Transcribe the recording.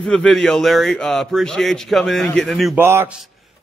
For the video, Larry. Appreciate you coming in and getting a new box.